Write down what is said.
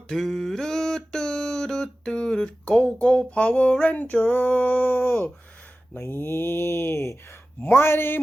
ตืดตืดตืด Go Go Power Ranger นี่ Mighty.